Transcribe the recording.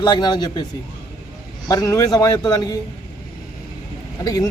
లాగినారని చెప్పేసి. మరి నువ్వేం సమాధానం చెప్తావు దానికి? అంటే.